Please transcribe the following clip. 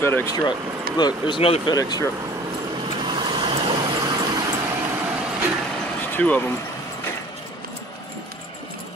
FedEx truck. Look, there's another FedEx truck. There's two of them.